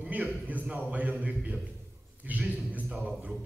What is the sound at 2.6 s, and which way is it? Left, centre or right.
Speech, right.